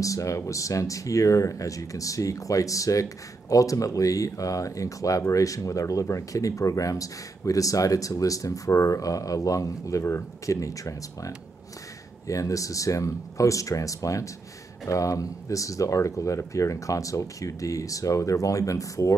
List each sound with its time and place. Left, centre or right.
0.0 s speech: left